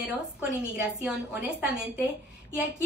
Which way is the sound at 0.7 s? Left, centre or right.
Centre.